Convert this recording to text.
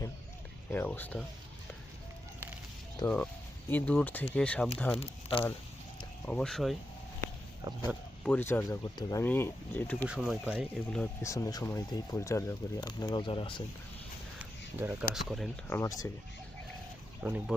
এই অবস্থা। তো ইঁদুর থেকে সাবধান, আর অবশ্যই আপনার পরিচর্যা করতে হবে। আমি যেটুকু সময় পাই এগুলোর পেছনে সময় দিই, পরিচর্যা করি। আপনারাও যারা আছেন, যারা কাজ করেন, আমার চেয়ে অনেক বড়।